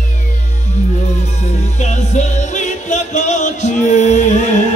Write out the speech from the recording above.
Y hoy se casó el huitlacoche.